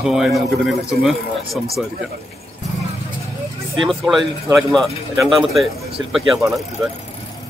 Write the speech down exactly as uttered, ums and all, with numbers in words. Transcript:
ഭാഗമായി നമുക്കിതിനെക്കുറിച്ചൊന്ന് സംസാരിക്കാം. C M S കോളേജിൽ നടക്കുന്ന രണ്ടാമത്തെ ശില്പ ക്യാമ്പാണ് ഇത്.